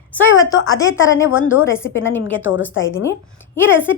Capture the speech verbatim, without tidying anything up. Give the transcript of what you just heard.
So ಇವತ್ತು ಅದೇ ಥರನೇ ಒಂದು ರೆಸಿಪಿನ ನಿಮಗೆ ತೋರಿಸ್ತಾ ಇದ್ದೀನಿ. ಈ ರೆಸಿಪಿ.